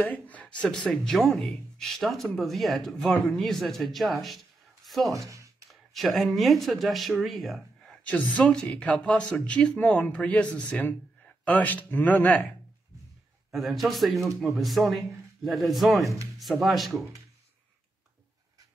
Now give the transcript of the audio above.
Sepse Gjoni 17 vargu 26 thotë që e njëjta dashuria që Zoti ka pasur gjithmonë për Jezusin është në ne. Edhe në qoftë se ju nuk më besoni, le lexojmë së bashku.